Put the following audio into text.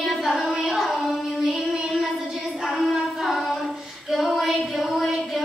Follow me home, you leave me messages on my phone. Go away, go away, go.